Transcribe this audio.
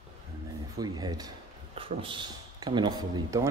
And then if we head across, coming off of the dining